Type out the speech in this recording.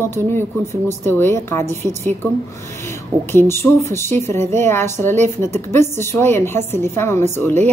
Contenu يكون في المستوى قاعد يفيد فيكم. وكي نشوف ال chiffre هذايا 10,000 نتكبس شوية، نحس اللي فما مسؤولية.